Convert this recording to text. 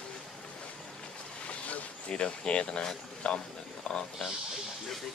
នេះដល់ភ្ញៀវតាណាចំទៅអតាម។